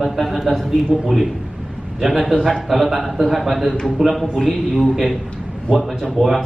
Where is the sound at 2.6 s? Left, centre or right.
Centre.